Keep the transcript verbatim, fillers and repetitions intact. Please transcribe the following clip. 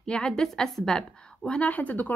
لعدة أسباب. وهنا راح تذكروا.